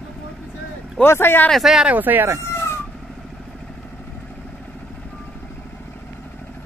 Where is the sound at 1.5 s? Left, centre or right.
Centre.